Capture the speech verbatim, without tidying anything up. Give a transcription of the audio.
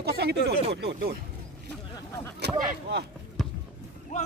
Kosong itu, dud, dud, dud, dud. Wah.